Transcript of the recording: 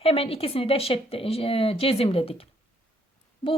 Hemen ikisini de cezimledik. Bu